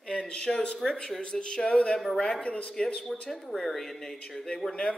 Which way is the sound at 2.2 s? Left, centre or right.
Left.